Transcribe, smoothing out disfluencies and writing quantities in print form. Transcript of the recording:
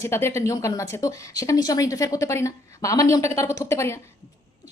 তাদের একটা নিয়ম কানুন আছে, তো সেখানে নিশ্চয়ই আমরা ইন্টারফেয়ার করতে পারি না, বা আমার নিয়মটাকে তার উপর থোপতে পারি না।